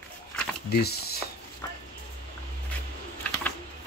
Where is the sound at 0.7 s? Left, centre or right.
Left.